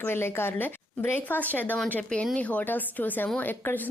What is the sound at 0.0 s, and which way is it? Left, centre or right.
A woman's voice, left.